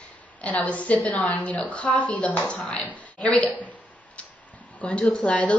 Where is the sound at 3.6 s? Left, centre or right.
Left.